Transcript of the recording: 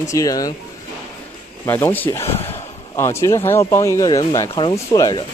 疾人买东西啊，其实还要帮一个人买抗生素来着。